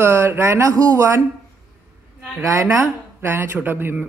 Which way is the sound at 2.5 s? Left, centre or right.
Right.